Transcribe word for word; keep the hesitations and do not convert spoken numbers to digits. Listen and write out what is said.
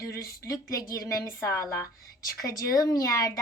Dürüstlükle girmemi sağla. Çıkacağım yerden.